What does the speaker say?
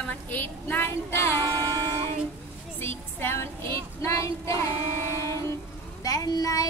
7, 8, 9, 10. 6, 7, 8, 9, 10. Then I